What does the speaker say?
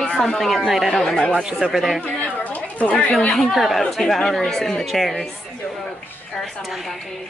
Something at night. I don't know, my watch is over there. But we've been waiting for about 2 hours in the chairs. Aristotle and Dante.